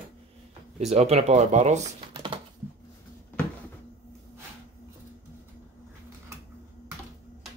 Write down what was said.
is open up all our bottles.